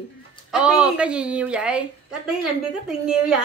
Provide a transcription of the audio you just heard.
Ô, cái gì nhiều vậy? Cái tí làm gì có tiền nhiều vậy?